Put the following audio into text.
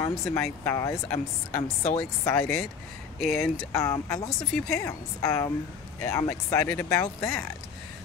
Arms and my thighs. I'm so excited. And I lost a few pounds. I'm excited about that.